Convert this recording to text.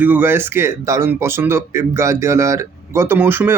গায়েসকে দারুণ পছন্দ পেপ গার্দিওলার। গত মৌসুমে।